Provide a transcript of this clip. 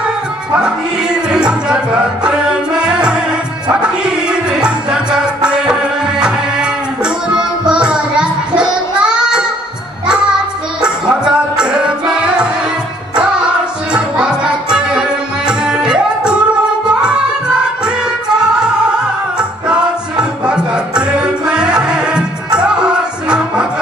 फकीर जगत में, फकीर जगत में। गुरु गोरख का दास भगत मैं, दास भगत मैं। ए गुरु गोरख का दास भगत मैं, दास भगत।